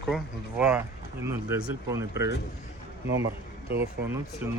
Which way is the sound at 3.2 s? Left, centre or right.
Right.